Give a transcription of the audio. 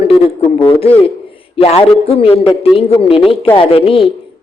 கொண்டிருக்கும் போது யாருக்கும் எந்த தீங்கும் நினைக்காத நீ.